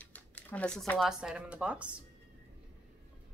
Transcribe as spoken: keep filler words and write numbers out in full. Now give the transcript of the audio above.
And this is the last item in the box.